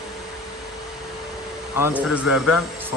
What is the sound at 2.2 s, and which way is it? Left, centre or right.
Speech, centre.